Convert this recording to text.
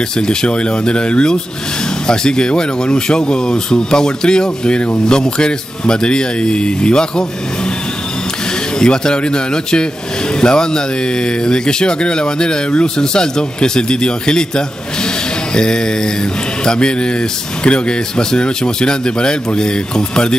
Es el que lleva hoy la bandera del blues. Así que bueno, con un show con su power trio, que viene con dos mujeres, batería y bajo. Y va a estar abriendo la noche la banda del que lleva, creo, la bandera del blues en Salto, que es el Titi Evangelista. También creo que va a ser una noche emocionante para él, porque compartir